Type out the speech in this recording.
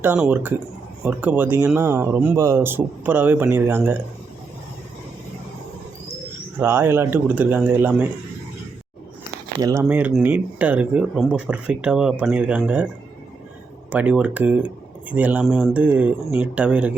நீட்டான ஒர்க்கு பார்த்திங்கன்னா ரொம்ப சூப்பராகவே பண்ணியிருக்காங்க. ராயலாட்டு கொடுத்துருக்காங்க. எல்லாமே நீட்டாக இருக்குது. ரொம்ப பர்ஃபெக்டாக பண்ணியிருக்காங்க. படி ஒர்க்கு இது எல்லாமே வந்து நீட்டாகவே இருக்குது.